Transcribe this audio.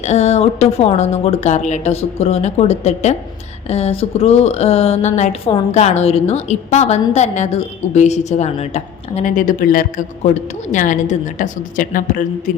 ഒട്ടും ഫോണൊന്നും കൊടുക്കാറില്ല കേട്ടോ. സുക്രുവിനെ കൊടുത്തിട്ട് സുക്രു നന്നായിട്ട് ഫോൺ കാണുമായിരുന്നു. ഇപ്പം അവൻ തന്നെ അത് ഉപേക്ഷിച്ചതാണ് കേട്ടോ. അങ്ങനെ എന്ത് ചെയ്തു, പിള്ളേർക്കൊക്കെ കൊടുത്തു, ഞാനും തിന്നു കേട്ടോ. സുധിച്ചേട്ടൻ അപ്പുറം.